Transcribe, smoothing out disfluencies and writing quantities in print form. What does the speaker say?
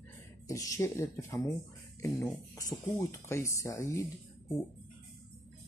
الشيء اللي بتفهموه إنه سقوط قيس سعيد هو.